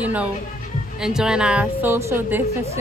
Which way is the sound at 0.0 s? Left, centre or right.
Centre.